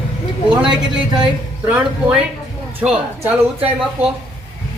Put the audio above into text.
પહોળાઈ કેટલી થઈ? 3.6. ચાલો, ઊંચાઈ માપો.